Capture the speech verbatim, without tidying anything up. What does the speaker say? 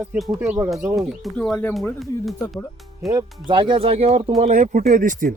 हे फुटे बघा जवळ. फुटे वाढल्यामुळे त्याचा विद्युतचा थोडं हे जाग्या जाग्यावर तुम्हाला हे फुटे दिसतील.